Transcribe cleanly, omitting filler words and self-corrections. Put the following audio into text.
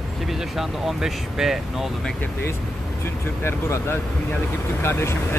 İşte biz de şu anda 15B nolu mektepteyiz. Bütün Türkler burada. Dünyadaki bütün kardeşimiz.